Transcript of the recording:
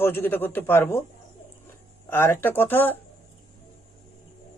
সহযোগিতা করতে পারবো। আর একটা কথা।